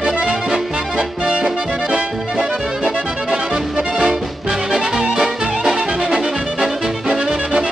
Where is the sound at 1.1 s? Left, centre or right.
Right.